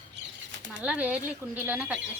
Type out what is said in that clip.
మళ్ళీ వేర్లు ఈ కుండీలోనే కట్.